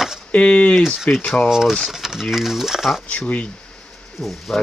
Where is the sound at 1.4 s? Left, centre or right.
Centre.